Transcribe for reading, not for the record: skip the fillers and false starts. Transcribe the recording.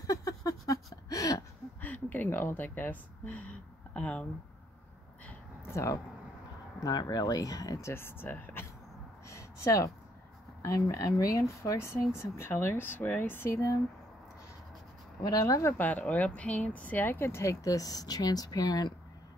I'm getting old, I guess. So, not really. It just, so I'm reinforcing some colors where I see them. What I love about oil paint, see, I could take this transparent